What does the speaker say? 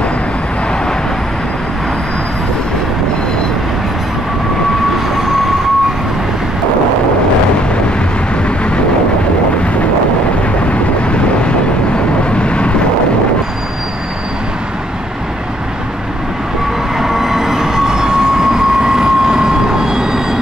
(no speech)